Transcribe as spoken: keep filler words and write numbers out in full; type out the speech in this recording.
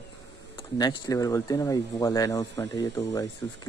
Next level बोलते हैं ना भाई, वो वाला अनाउंसमेंट है ये। तो गाइस उसके।